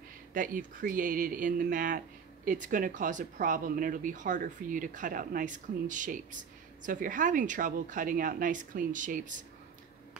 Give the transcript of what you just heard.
that you've created in the mat, it's going to cause a problem and it'll be harder for you to cut out nice clean shapes. So if you're having trouble cutting out nice clean shapes,